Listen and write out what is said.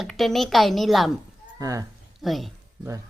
एकटं नाही काय नाही लांब. हां. होय. बर.